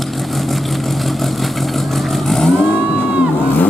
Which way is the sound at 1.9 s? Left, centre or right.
Centre.